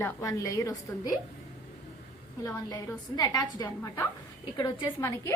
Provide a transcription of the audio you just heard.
ఇలా one layer వస్తుంది, ఇలా వన్ లేయర్ వస్తుంది, అటాచ్డ్ అనమాట. ఇక్కడ వచ్చేసి మనకి.